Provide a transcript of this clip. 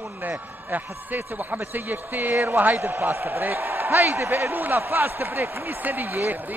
حساسة وحماسيه كثير، وهيدي ال fast break، هيدي بيقولوا لها fast break مثاليه.